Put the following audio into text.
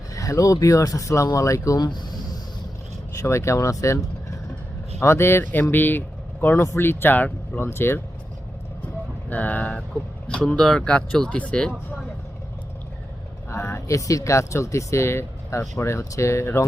Hello viewers, আসসালামু আলাইকুম। সবাই কেমন আছেন? আমাদের এমভি কর্ণফুলী 4 লঞ্চের খুব সুন্দর কাজ চলতিছে, এসির কাজ চলতিছে, তারপরে হচ্ছে রং।